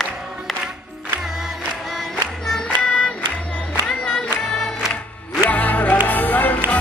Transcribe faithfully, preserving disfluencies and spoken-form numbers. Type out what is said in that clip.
La la la la.